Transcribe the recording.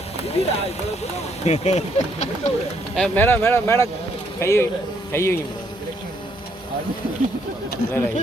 Madam madam madam, கை கை வைங்க madam. இல்லை.